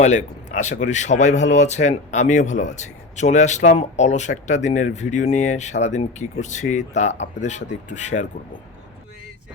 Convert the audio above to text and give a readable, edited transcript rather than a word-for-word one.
আলাইকুম। আশা করি সবাই ভালো আছেন, আমিও ভালো আছি। চলে আসলাম অলস একটা দিনের ভিডিও নিয়ে। সারাদিন কি করছি তা আপনাদের সাথে একটু শেয়ার করব।